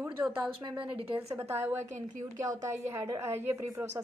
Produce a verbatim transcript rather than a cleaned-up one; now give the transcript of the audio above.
जो होता है उसमें मैंने डिटेल से बताया हुआ है कि इंक्लूड क्या होता है, ये हेडर, ये प्री प्रोसेसर।